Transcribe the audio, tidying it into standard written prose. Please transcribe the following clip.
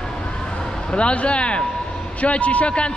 Продолжаем. Четче, еще.